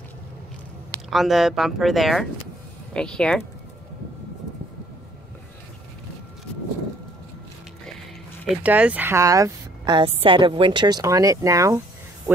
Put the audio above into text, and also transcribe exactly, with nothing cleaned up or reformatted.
on the bumper there, right here. It does have a set of winters on it now.